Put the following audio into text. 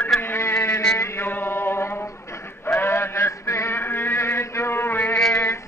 Filio et Spiritui.